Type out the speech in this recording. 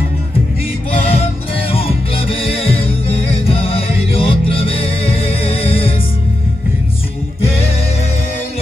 Y pondré un clavel del aire otra vez en su pelo.